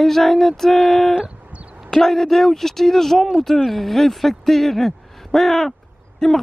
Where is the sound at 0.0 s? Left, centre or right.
Centre.